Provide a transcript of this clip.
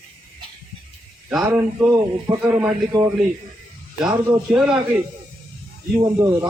ಯಾರಂತೂ ಉಪಕಾರ ಮಾಡ್ಲಿಕ್ಕೆ ಹೋಗ್ಲಿ, ಯಾರ್ದೋ ಚೇಲಾಗಿ ಈ ಒಂದು.